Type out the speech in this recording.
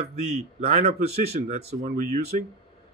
The liner position, that's the one we're using.